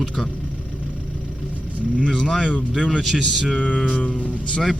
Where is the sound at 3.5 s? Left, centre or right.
Left.